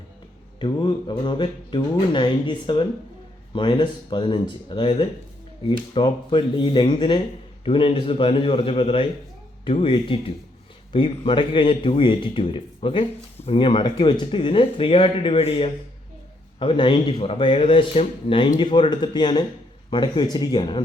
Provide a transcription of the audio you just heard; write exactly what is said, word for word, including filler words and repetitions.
To അപ്പോൾ നമുക്ക് to ninety seven minus പതിനഞ്ച് അതായത് ഈ ടോപ്പ് ഈ ലെങ്തിനെ to ninety seven പതിനഞ്ച് കുറച്ചപ്പോൾ എത്രയായി to eighty to അപ്പോൾ ഈ മടക്കി കഴിഞ്ഞാൽ to eighty to വരും ഓക്കെ ഇങ്ങനെ മടക്കി വെച്ചിട്ട് ഇതിനെ ത്രീ ആയിട്ട് ഡിവൈഡ് ചെയ്യാം അപ്പോൾ നയൻറ്റി ഫോർ അപ്പോൾ ഏകദേശം നയൻറ്റി ഫോർ എടുത്തിട്ട് ഞാൻ മടക്കി വെച്ചിരിക്കുകയാണ്.